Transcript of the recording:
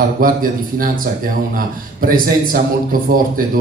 Guardia di Finanza, che ha una presenza molto forte.